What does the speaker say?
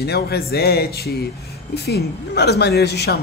né? O reset, enfim, tem várias maneiras de chamar.